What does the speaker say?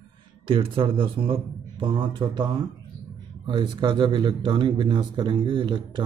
63.5 होता है। और इसका जब इलेक्ट्रॉनिक विन्यास करेंगे,